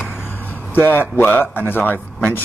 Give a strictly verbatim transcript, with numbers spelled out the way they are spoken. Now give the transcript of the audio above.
There were, and as I've mentioned,